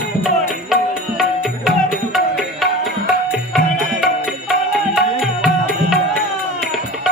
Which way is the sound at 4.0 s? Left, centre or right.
Centre.